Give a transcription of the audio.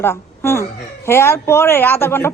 Hair পরে আধা ঘন্টা।